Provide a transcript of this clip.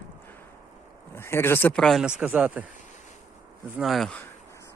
Як же це правильно сказати? Не знаю.